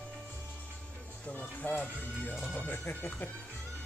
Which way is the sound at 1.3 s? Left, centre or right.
Left.